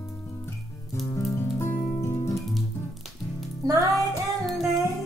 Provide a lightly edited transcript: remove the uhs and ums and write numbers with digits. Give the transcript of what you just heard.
Night and day.